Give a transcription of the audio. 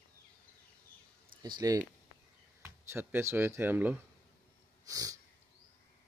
इसलिए छत पे सोए थे हम लोग।